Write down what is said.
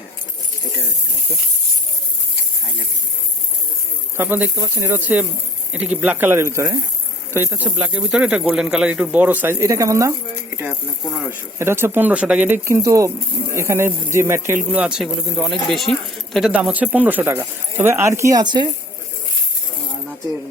এটা ওকে। হাইলাইট। তো আপনারা দেখতে পাচ্ছেন এটা হচ্ছে, এটা কি ব্ল্যাক কালারের ভিতরে? তো এটা হচ্ছে ব্ল্যাকের ভিতরে, এটা গোল্ডেন কালার, একটু বড় সাইজ। এটা কেমন দাম? এটা আপনার 1500। এটা হচ্ছে 1500 টাকা। এটা কিন্তু এখানে যে ম্যাটেরিয়াল গুলো আছে এগুলো কিন্তু অনেক বেশি। তো এটার দাম হচ্ছে 1500 টাকা। তবে আর কি আছে? নাচের।